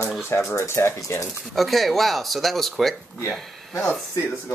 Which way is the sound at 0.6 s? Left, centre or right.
Left.